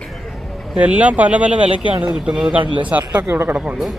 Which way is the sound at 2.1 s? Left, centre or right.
Centre.